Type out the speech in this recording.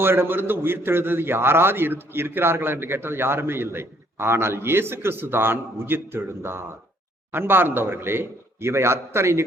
உயிர்த்தெழுந்தது யாராவது இருக்கிறார்களா என்று கேட்டால் யாருமே இல்லை. ஆனால் இயேசு கிறிஸ்து தான் உயிர்த்தெழுந்தார். அன்பார்ந்தவர்களே, இவை அத்தனை.